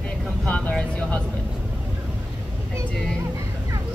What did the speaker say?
Kampala as your husband? I do.